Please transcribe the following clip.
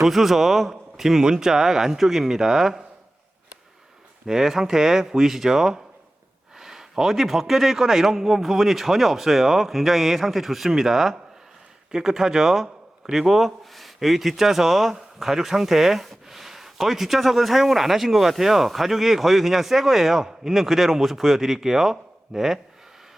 조수석 뒷문짝 안쪽입니다. 네, 상태 보이시죠? 어디 벗겨져 있거나 이런 부분이 전혀 없어요. 굉장히 상태 좋습니다. 깨끗하죠? 그리고 여기 뒷좌석 가죽 상태, 거의 뒷좌석은 사용을 안 하신 것 같아요. 가죽이 거의 그냥 새 거예요. 있는 그대로 모습 보여드릴게요. 네.